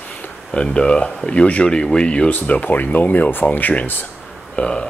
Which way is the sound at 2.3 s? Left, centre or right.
Left.